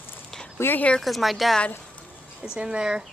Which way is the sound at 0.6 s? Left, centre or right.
Left.